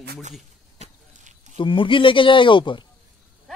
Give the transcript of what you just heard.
मुर्गी। तो मुर्गी लेके जाएगा ऊपर?